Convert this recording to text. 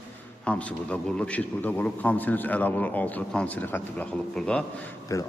Hamısı burada qurulub, şit burada qurulub, kondisioner əlavə olaraq altılı kondisioner xətti buraxılıb burada. Belə.